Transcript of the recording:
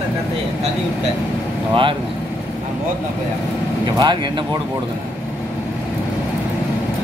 தண்ணி விட்டேன். இங்கே பாருங்க, நான் மோதின பையன். இங்கே பாருங்க என்ன போடு போடுதுன்னு.